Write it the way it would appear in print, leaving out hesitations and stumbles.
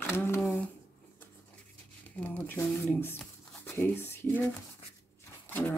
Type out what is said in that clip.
Journal, more journaling space here where